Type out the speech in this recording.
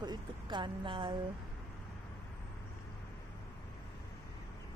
Itu kanal.